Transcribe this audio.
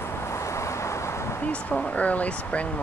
Peaceful early spring